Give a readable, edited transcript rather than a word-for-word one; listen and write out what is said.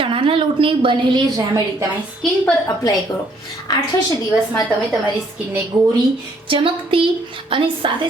ચણાના લોટની બનેલી રેમેડી તમારી સ્કિન પર અપ્લાય કરો. 8 જ દિવસમાં તમે તમારી સ્કિનને ગોરી, ચમકતી અને સાથે